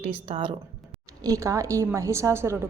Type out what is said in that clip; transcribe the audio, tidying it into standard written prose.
సృష్టిస్తారు. ఇక ఈ మహిషాసురుడు.